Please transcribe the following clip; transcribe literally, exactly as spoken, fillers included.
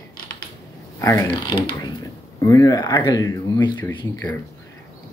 Caqli kuu kordhay, weliba caqli laguma joojin karo.